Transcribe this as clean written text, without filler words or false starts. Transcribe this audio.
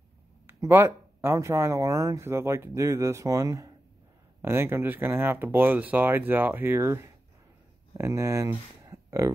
But I'm trying to learn because I'd like to do this one. I think I'm just going to have to blow the sides out here and then over.